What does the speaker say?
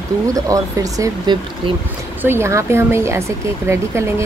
दूध और फिर से व्हिप्ड क्रीम। सो यहाँ पे हम ऐसे केक रेडी कर लेंगे।